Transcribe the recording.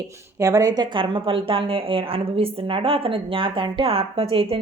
ఎవరైతే కర్మ ఫలితాలను అనుభవిస్తున్నాడో అతను జ్ఞాత, అంటే ఆత్మ చైతన్యం.